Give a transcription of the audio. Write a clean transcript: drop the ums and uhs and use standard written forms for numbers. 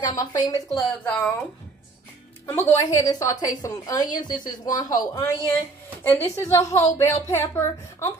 Got my famous gloves on. I'm gonna go ahead and saute some onions. This is one whole onion, and this is a whole bell pepper. I'm